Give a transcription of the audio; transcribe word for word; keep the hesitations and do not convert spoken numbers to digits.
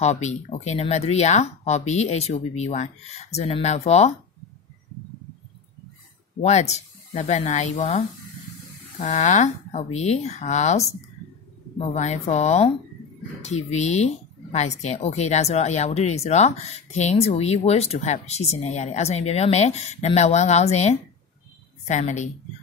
Hobby. Okay, number threeက hobby, H O B B Y။ အဲဆို number four watch လက်ပတ်နာရီပေါ့နော်။ကဟုတ်ပြီ house, mobile phone, T V, bicycle. Okay, ဒါဆိုတော့အရာဝတ္ထုတွေဆိုတော့ things we wish to have ရှိချင်တဲ့အရာတွေ။အဲဆိုရင်ပြန်ပြောမယ်။ Number oneခေါင်းစဉ် family.